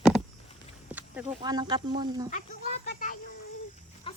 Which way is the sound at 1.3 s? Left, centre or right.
Centre.